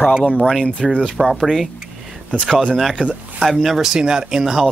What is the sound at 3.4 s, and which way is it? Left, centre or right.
Speech, centre.